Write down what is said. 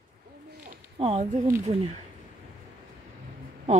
А, да вон Боня. А,